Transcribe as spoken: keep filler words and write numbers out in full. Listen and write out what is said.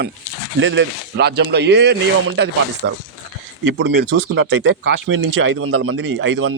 లేదు లేదు, రాజ్యంలో ఏ నియమం ఉంటే అది పాటిస్తారు. ఇప్పుడు మీరు చూసుకున్నట్లయితే కాశ్మీర్ నుంచి ఐదు వందల మందిని ఐదు వందల.